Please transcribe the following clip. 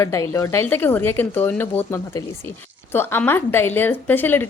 ডাইল থেকে হরিয়া কিন্তু অন্য বহুত মাত মাতে লিছি। তো আমার ডাইলের স্পেশালিটি।